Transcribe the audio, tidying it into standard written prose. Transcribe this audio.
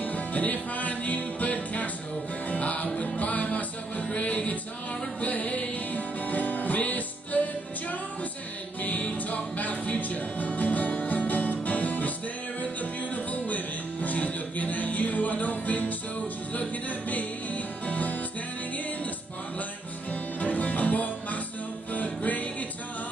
And if I knew Picasso, I would buy myself a grey guitar and play. Mr. Jones and me talk about future. We stare at the beautiful women. She's looking at you, I don't think so. She's looking at me. Standing in the spotlight, I bought myself a grey guitar.